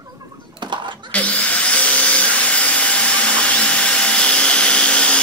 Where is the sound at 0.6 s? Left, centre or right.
Right.